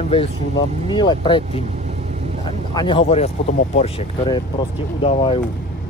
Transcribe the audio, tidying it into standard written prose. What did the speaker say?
Sú na míle pred tým. A nehovoriac potom o Porsche, ktoré proste udávajú.